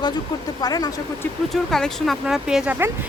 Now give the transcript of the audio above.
যোগাযোগ করতে পারেন। আশা করছি প্রচুর কালেকশন আপনারা পেয়ে যাবেন।